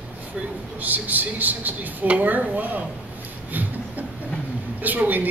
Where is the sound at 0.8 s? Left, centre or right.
Right.